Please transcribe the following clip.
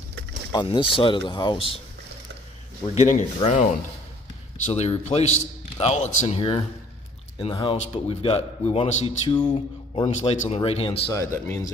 On this side of the house, we're getting a ground. So they replaced the outlets in here in the house, but we want to see two orange lights on the right-hand side. That means